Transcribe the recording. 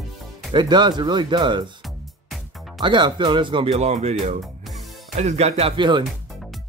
It does, it really does. I got a feeling this is gonna be a long video. I just got that feeling.